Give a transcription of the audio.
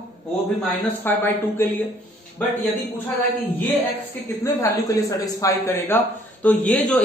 वो भी -5/2 के लिए। बट यदि पूछा जाए कि ये x के कितने वैल्यू के लिए सेटिस्फाई करेगा, तो ये जो